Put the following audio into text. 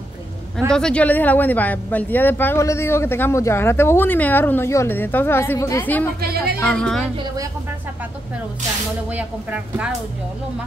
Entonces yo le dije a la Wendy, va, el día de pago le digo que tengamos ya, agárrate vos uno y me agarro uno yo, le dije. Entonces así fue que hicimos. Porque yo le dije, yo le voy a comprar zapatos, pero o sea, no le voy a comprar caros, yo lo más